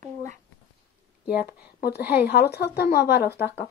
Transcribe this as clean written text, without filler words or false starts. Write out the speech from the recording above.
Mulle. Jep. Mut hei, haluatko ottaa mua varustaa?